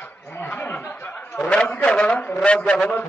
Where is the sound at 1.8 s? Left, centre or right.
Centre.